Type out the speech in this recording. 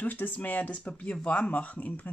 Durch das wir ja das Papier warm machen im Prinzip.